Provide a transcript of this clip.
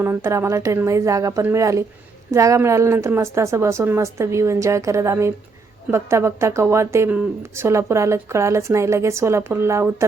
म्हणून. तर आम्हाला ट्रेनमध्ये जागा पण मिळाली. जागा मिळाल्यानंतर मस्त असं बसून मस्त व्ह्यू एन्जॉय करत आम्ही बघता बघता कव्वा ते सोलापूर आलं कळालंच नाही. लगेच सोलापूरला उतर.